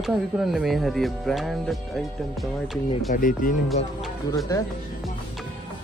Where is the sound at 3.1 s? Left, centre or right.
Left.